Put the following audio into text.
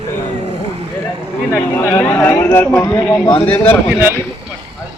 వందేం సరిపోతుంది.